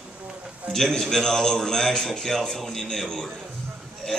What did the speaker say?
Jimmy's been all over Nashville, California, and everywhere.